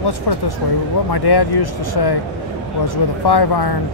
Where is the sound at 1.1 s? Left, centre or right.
Left.